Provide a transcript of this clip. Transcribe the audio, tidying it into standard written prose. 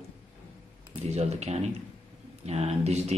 These are the canny, and this is the